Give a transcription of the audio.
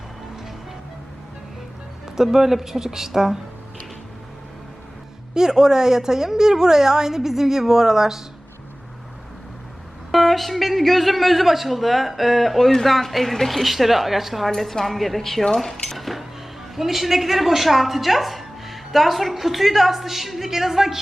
Bu da böyle bir çocuk işte. Bir oraya yatayım, bir buraya. Aynı bizim gibi bu aralar. Şimdi benim gözüm gözüm açıldı. O yüzden evdeki işleri gerçekten halletmem gerekiyor. Bunun içindekileri boşaltacağız. Daha sonra kutuyu da aslında şimdilik en azından.